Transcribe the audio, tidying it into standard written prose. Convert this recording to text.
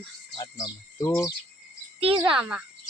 પાંચમામાં. તું? ત્રીજામાં.